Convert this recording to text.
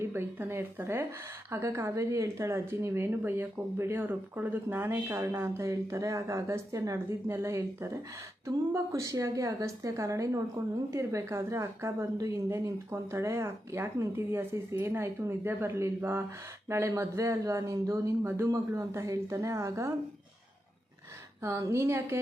ಬೈತಾನೆ ಇರ್ತಾರೆ. ಆಗ ಕಾವೇರಿ ಹೇಳ್ತಾಳೆ, ಅಜ್ಜಿ ನೀವೇನು ಬೈಯೋಕ್ಕೆ ಹೋಗಬೇಡಿ, ಅವ್ರು ಒಪ್ಕೊಳ್ಳೋದಕ್ಕೆ ನಾನೇ ಕಾರಣ ಅಂತ ಹೇಳ್ತಾರೆ. ಆಗ ಅಗಸ್ತ್ಯ ನಡೆದಿದ್ನೆಲ್ಲ ಹೇಳ್ತಾರೆ. ತುಂಬ ಖುಷಿಯಾಗಿ ಅಗಸ್ತ್ಯ ಕನ್ನಡಿ ನೋಡ್ಕೊಂಡು ನಿಂತಿರ್ಬೇಕಾದ್ರೆ ಅಕ್ಕ ಬಂದು ಹಿಂದೆ ನಿಂತ್ಕೊತಾಳೆ. ಯಾಕೆ ನಿಂತಿದ್ಯಾ ಸಿಸ್, ಏನಾಯಿತು, ನಿದ್ದೆ ಬರಲಿಲ್ವಾ, ನಾಳೆ ಮದುವೆ ಅಲ್ವಾ ನಿಂದು, ನೀನು ಮದುಮಗಳು ಅಂತ ಹೇಳ್ತಾನೆ. ಆಗ ನೀನು ಯಾಕೆ